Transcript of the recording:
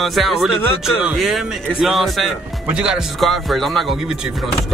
I'm saying? I really put you on. Yeah, man. You know what I'm saying? But you gotta subscribe first. I'm not gonna give it to you if you don't subscribe.